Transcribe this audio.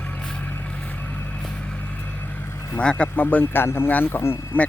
มาครับมาเบิ่งการทำงานของแม็ก